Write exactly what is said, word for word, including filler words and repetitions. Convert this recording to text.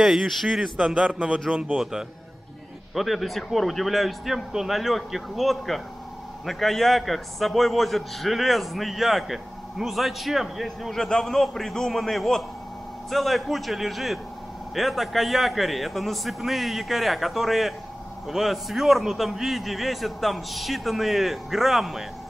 И шире стандартного джонбота. Вот я до сих пор удивляюсь тем, кто на легких лодках, на каяках с собой возит железный якорь. Ну зачем, если уже давно придуманные, вот целая куча лежит. Это каякари, это насыпные якоря, которые в свернутом виде весят там считанные граммы.